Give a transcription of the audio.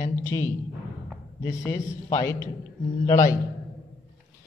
T. This is fight, लड़ाई।